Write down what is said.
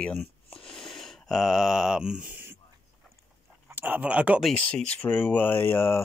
And I got these seats through a